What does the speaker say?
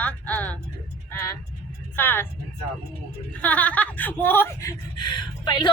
เออ ค่ะ ชาบู โอ้ย ไป